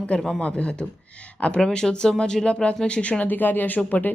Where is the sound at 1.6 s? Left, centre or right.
Left.